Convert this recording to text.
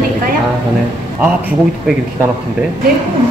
아, 저는 불고기 뚝배기 기가 막힌데.